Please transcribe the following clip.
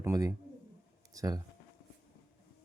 मध्ये. चला.